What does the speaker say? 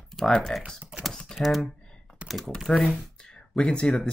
5x plus 10 equal 30. We can see that this